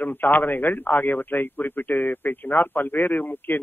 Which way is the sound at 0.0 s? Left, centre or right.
Left.